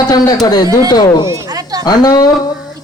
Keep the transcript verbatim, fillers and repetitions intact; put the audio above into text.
ঠান্ডা করে দুটো। অর্ণব।